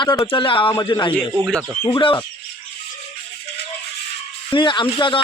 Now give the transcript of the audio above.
शौचालय गावामध्ये नाही आहे. म्हणजे उघडं जातं. उघड्या आणि आमच्या गाव.